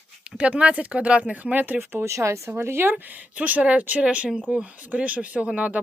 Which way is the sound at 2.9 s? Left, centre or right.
Right.